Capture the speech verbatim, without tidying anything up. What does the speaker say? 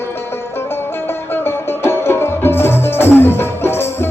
(no speech)